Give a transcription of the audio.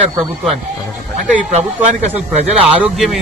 ప్రభుత్వానికి. అంటే ఈ ప్రభుత్వానికి అసలు ప్రజల ఆరోగ్యం.